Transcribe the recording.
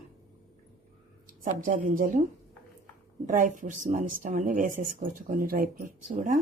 సబ్జా గింజలు, dry fruits మన ఇష్టం అండి, వేసేసుకోవచ్చు కొన్ని డ్రై ఫ్రూట్స్ కూడా.